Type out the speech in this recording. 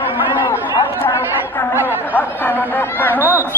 మళ్ళీ అచ్చని తెచ్చని అచ్చని తెచ్చను.